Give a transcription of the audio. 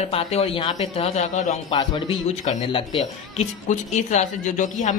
पाते और यहाँ पे तरह तरह का रॉन्ग पासवर्ड भी यूज करने लगते हैं। कुछ इस तरह से जो कि हमें।